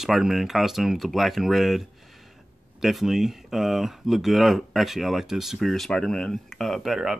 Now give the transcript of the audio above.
Spider-Man costume with the black and red. Definitely look good. I like the Superior Spider-Man better.